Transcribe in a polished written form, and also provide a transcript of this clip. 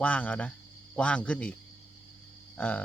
ว้างแล้วนะกว้างขึ้นอีก